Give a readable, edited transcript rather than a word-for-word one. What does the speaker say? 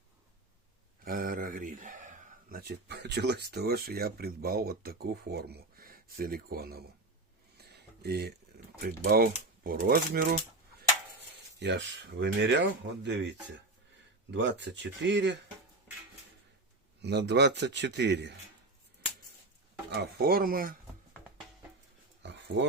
Аерогриль. Значить, почалось з того, що я придбав от таку форму силіконову. І придбав по розміру. Я ж виміряв, от дивіться, 24 на 24. А форма.